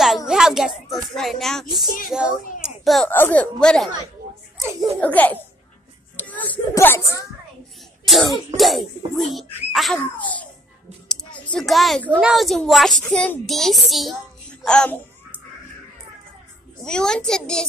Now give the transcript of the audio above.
Guys, we have guests with us right now. So, but okay, whatever. Okay. But today I have. So guys, when I was in Washington D.C., we went to this.